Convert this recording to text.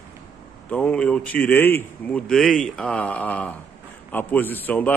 Então eu tirei, mudei a posição da